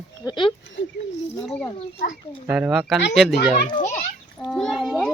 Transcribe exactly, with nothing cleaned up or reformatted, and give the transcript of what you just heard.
તારે વાંકાને કેદી જવાનું?